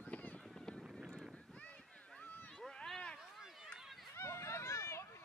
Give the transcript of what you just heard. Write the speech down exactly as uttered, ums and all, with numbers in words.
We're at.